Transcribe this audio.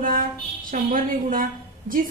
100ने गुणा. जी.